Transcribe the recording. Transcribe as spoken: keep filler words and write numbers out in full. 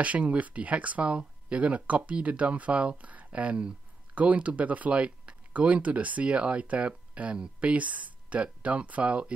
Flashing with the hex file, you're gonna copy the dump file and go into Betaflight, go into the C L I tab and paste that dump file.